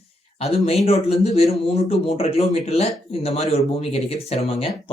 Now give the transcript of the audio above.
அது மெயின் ரோட்லேருந்து வெறும் 3 to 3.5 கிலோமீட்டரில் இந்த மாதிரி ஒரு பூமி கிடைக்கிறது சிரமங்க.